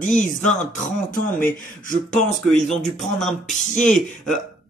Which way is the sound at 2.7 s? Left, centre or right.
Centre.